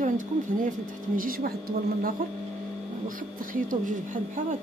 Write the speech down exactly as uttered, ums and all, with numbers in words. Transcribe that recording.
عندكم هنايا في التحت، ما يجيش واحد طول من الآخر، واخا تخيطوا بجوج بحال بحال.